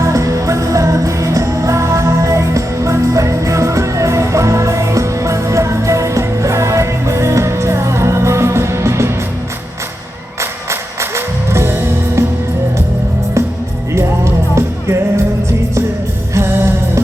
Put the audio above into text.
มันเริ่มที่จะลายมันเป็นอยู่เรื่อยไป มันเริ่มจะเห็นใครเหมือนเจ้า ยากเกินที่จะหา